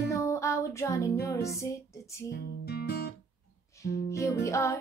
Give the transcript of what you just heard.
Know I would drown in your acidity. Here we are.